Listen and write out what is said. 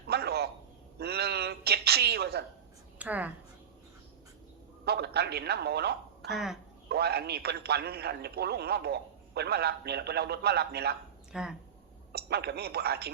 มันออก 174 ว่าซั่น ค่ะ เฮาก็ตัดเล่นนำเอาเนาะ ค่ะ ว่าอันนี้เพิ่นฝัน อันนี้ผู้ลุงมาบอก เพิ่นมารับนี่ล่ะ เพิ่นเอารถมารับนี่ล่ะ ค่ะ มันก็มี บ่อาจสิ